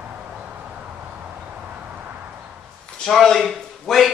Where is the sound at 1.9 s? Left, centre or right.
Right.